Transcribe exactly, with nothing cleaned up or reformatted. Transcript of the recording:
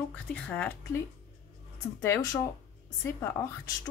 Kärtchen, zum Teil schon sieben, acht Stück.